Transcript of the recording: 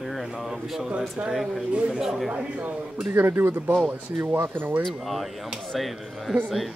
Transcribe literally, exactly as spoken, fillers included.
And uh, we showed that today, and we finished the game. What are you going to do with the ball? I see you walking away with it. Uh, yeah, I'm going to save it, man. Save.